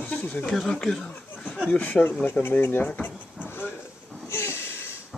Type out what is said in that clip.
She said, "Get up, get up." You're shouting like a maniac.